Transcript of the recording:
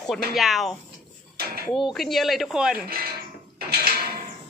ขนมันยาว อู้ขึ้นเยอะเลยทุกคน